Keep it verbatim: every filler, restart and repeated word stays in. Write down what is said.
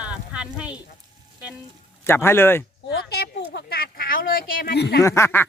พันธุ์ให้เป็น จับให้เลย โหแกปลูกผักกาดขาวเลยแกมาทีหลัง